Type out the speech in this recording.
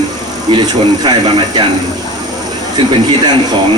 วีรชนค่ายบางระจัน ซึ่งเป็นที่ตั้งของ